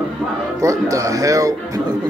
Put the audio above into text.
What the hell?